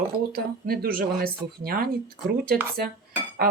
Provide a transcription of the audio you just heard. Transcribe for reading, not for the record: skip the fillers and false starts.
Робота. Не дуже вони слухняні, крутяться.